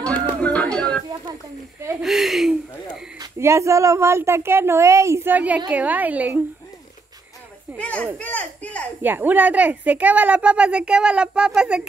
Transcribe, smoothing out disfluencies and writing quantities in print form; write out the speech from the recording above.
Ya faltan ustedes. Ya solo falta que Noé y Sonia que bailen. Pilas, pilas, pilas. Ya, 1, 3. Se quema la papa, se quema la papa, se